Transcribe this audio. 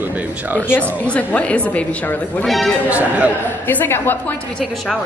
A baby shower. Yeah, he's like, what is a baby shower? Like, what do you do? Send help. He's like, at what point do we take a shower?